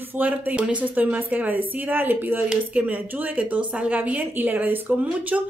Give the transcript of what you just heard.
Fuerte y con eso estoy más que agradecida. Le pido a Dios que me ayude, que todo salga bien y le agradezco mucho.